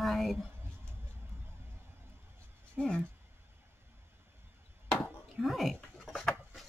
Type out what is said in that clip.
There. All right.